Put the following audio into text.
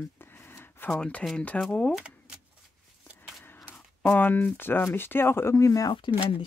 Fountain Tarot. Und ich stehe auch irgendwie mehr auf die männlichen.